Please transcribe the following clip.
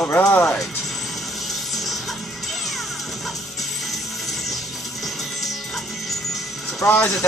Alright. Surprise.